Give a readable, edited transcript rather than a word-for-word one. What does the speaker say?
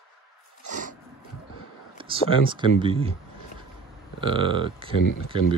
This fence can be